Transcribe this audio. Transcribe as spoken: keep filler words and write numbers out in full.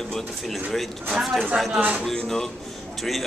But feeling great after ride you know three.